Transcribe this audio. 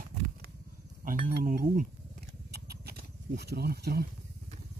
អញនៅក្នុងរូងអូច្រើនច្រើន។